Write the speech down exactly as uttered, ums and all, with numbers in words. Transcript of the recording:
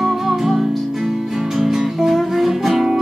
Every